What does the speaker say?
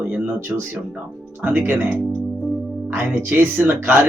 ఎన్నో చూసి ఉంటాం. అందుకనే ఆయన చేసిన కార్యం.